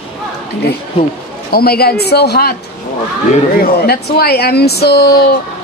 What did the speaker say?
Okay. Oh my God, so hot. Beautiful. That's why I'm so.